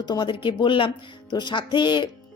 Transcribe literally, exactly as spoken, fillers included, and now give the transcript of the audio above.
তোমাদেরকে বললাম। তো সাথে।